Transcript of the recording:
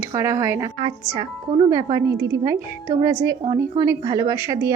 করা হয় না। আচ্ছা, কোনো ব্যাপার নেই দিদিভাই, তোমরা যে অনেক অনেক ভালোবাসা দিয়ে।